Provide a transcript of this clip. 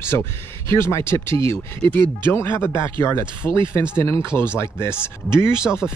So here's my tip to you. If you don't have a backyard that's fully fenced in and enclosed like this, do yourself a